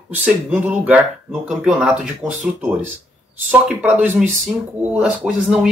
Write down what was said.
o segundo lugar no campeonato de construtores. Só que para 2005 as coisas não